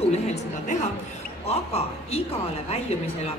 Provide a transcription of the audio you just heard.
Kodulehel seda teha, aga igale väljumisele.